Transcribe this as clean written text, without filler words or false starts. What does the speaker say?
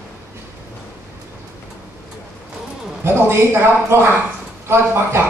แล้วตรงนี้นะครับโลหะก็มักจะ